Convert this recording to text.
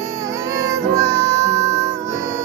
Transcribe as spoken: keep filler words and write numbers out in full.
Is well.